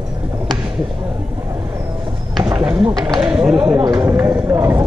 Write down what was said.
Anything.